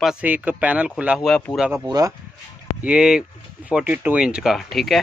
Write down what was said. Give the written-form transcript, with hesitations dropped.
पास एक पैनल खुला हुआ है पूरा का पूरा, ये 42 इंच का, ठीक है।